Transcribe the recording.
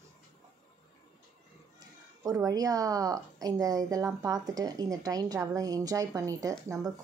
ஒரு வழியாக இந்த இதெல்லாம் பார்த்துட்டு இந்த ட்ரெயின் ட்ராவலை என்ஜாய் பண்ணிவிட்டு நம்ம.